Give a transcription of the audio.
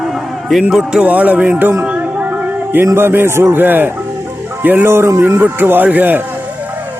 இன்புற்று வாழ வேண்டும். இன்பமே சூழ்க, எல்லோரும் இன்புற்று வாழ்க.